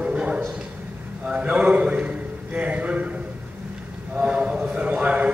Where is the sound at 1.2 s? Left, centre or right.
Right.